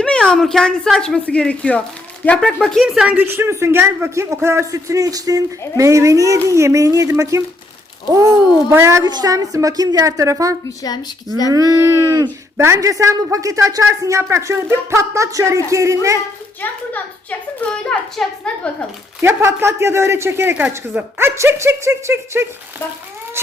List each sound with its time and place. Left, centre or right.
0.0 s a sound: centre
0.3 s a woman's voice: centre
2.8 s speech: centre
3.2 s a woman's voice: right
8.7 s speech: right
9.0 s a woman's voice: right
12.5 s speech: right
16.6 s a child's voice: left
17.6 s a woman's voice: centre
19.2 s speech: right